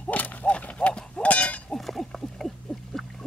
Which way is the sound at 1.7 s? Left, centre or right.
Centre.